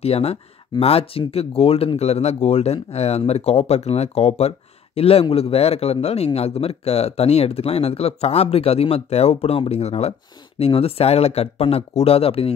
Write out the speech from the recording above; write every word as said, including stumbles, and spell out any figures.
மேட்சிங்க்கு golden colour இருந்தால் golden, அந்த மாதிரி காப்பர் கலர்னால் காப்பர், இல்லை உங்களுக்கு வேறு கலர் இருந்தாலும் நீங்கள் அதுக்கு மாதிரி க தனியாக எடுத்துக்கலாம். ஏன்னா அதுக்கெல்லாம் ஃபேப்ரிக் அதிகமாக தேவைப்படும் அப்படிங்கிறதுனால நீங்கள் வந்து சேரீயில் கட் பண்ணக்கூடாது அப்படின்னு.